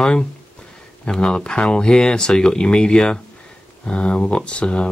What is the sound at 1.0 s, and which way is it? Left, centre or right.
Speech, centre.